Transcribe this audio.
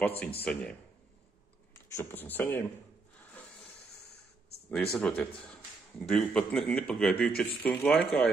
Paciņu saņēmu. Šo paciņu saņēmu. Jūs saprotiet, pat nepagāja 2-4 stundu laikā.